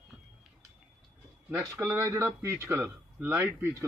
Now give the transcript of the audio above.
Next colour ہے جیہڑا peach colour, light peach.